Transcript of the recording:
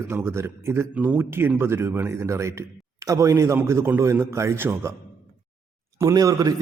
നമുക്ക് തരും. ഇത് 180 രൂപയാണ് ഇതിന്റെ റേറ്റ്. അപ്പോൾ ഇനി നമുക്കിത് കൊണ്ടുപോയി ഒന്ന് കഴിച്ചു നോക്കാം. മുന്നേ അവർക്കൊരു.